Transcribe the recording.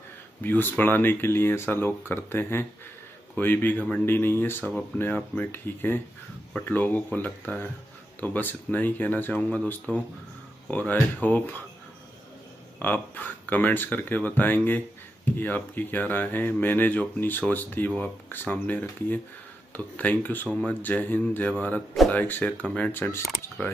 Views बढ़ाने के लिए ऐसा लोग करते हैं। कोई भी घमंडी नहीं है, सब अपने आप में ठीक है, बट लोगों को लगता है। तो बस इतना ही कहना चाहूँगा दोस्तों, और I hope आप कमेंट्स करके बताएंगे कि आपकी क्या राय है। मैंने जो अपनी सोच थी वो आपके सामने रखी है। तो thank you so much. जय हिंद, जय Bharat। Like, share, comments and subscribe.